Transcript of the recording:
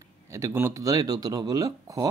এটা গুণোত্তর দ্বারা এটা উত্তর হবে হলো খ।